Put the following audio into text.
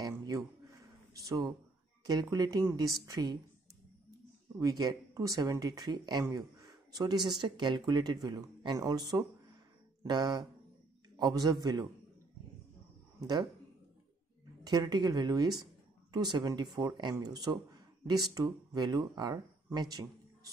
MU. So calculating these three, we get 273 MU. So this is the calculated value and also the observed value. The theoretical value is 274 MU. So these two value are matching.